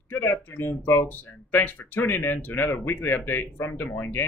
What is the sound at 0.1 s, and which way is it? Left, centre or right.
Speech, left.